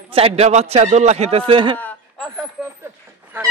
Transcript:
চারটা বাচ্চা দোল্লা খেতেছে।